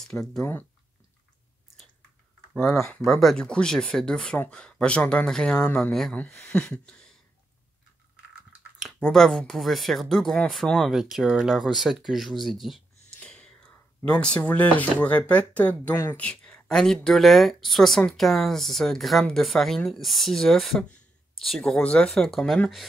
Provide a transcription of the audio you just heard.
Là-dedans. Voilà. Bah du coup, j'ai fait deux flans. Bah, j'en donnerai un à ma mère. Hein. Bon, bah, vous pouvez faire deux grands flans avec la recette que je vous ai dit. Donc, si vous voulez, je vous répète. Donc, 1 litre de lait, 75 grammes de farine, 6 œufs, 6 gros œufs quand même.